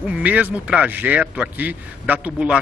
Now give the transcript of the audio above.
O mesmo trajeto aqui da